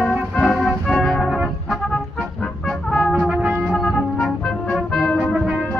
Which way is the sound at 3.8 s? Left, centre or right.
Centre.